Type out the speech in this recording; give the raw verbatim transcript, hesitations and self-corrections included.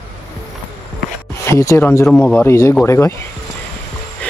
यो चाहिँ रन्जु र म भएर हिजै घोडेको है।